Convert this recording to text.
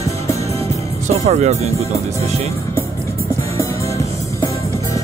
So far we are doing good on this machine.